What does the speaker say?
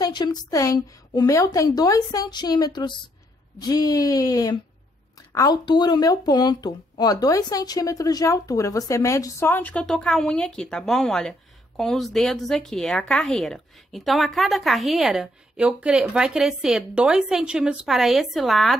Centímetros tem. O meu tem 2 centímetros de altura, o meu ponto. Ó, 2 centímetros de altura. Você mede só onde que eu tô com a unha aqui, tá bom? Olha, com os dedos aqui, é a carreira. Então, a cada carreira, vai crescer 2 centímetros para esse lado.